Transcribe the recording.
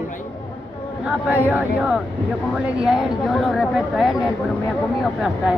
No, pero yo como le dije a él, yo lo respeto a él, él bromea conmigo, pero hasta